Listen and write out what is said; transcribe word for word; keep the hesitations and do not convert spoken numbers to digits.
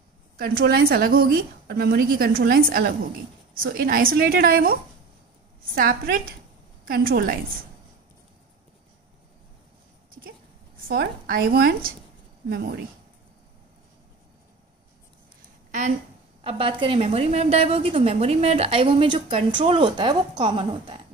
Contour lines अलग होगी और मेमोरी की कंट्रोल लाइंस अलग होगी। So in isolated I O, separate control lines, ठीक है, for I O and memory. And अब बात करें memory mapped I ओ की, तो memory mapped I ओ में जो कंट्रोल होता है वो कॉमन होता है।